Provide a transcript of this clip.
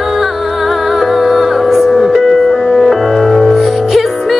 Kiss me.